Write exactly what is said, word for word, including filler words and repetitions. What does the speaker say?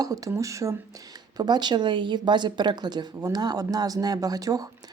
Тому що побачила її в базі перекладів. Вона одна з небагатьох.